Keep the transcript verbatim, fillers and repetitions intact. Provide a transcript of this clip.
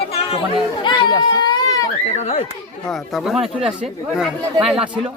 তখন চলে আসছে। হ্যাঁ, তারপরে? ওখানে চলে আসছে, পায়ে লাগছিল।